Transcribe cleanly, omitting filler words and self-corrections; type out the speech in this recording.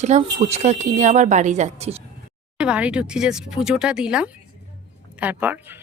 ছিলাম ফুচকা কিনে আবার বাড়ি যাচ্ছি। বাড়ি ঢুকছি, জাস্ট পুজোটা দিলাম, তারপর।